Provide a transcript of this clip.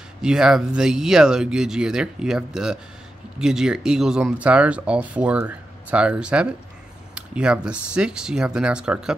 You have the yellow Goodyear there. You have the Goodyear Eagles on the tires. All four tires have it. You have the 6. You have the NASCAR Cup.